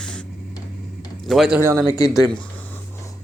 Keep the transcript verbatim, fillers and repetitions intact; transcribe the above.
Давайте глянемо, який дим.